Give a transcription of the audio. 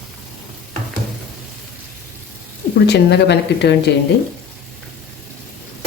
ఇప్పుడు చిన్నగా వెనక్కి టర్న్ చేయండి.